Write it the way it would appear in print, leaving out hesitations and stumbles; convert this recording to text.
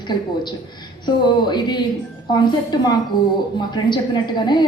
తీసుకెళ్ళిపోవచ్చు. So ఇది concept మాకు మా ఫ్రెండ్ చెప్పినట్టుగానే.